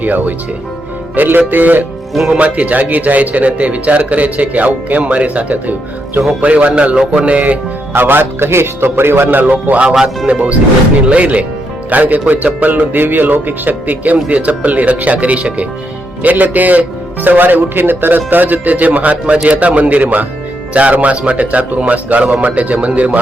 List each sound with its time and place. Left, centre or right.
0.0 s speech: right
2.3 s speech: right
8.0 s a man's voice: right
9.5 s speech: right
9.9 s speech: centre
10.2 s speech: right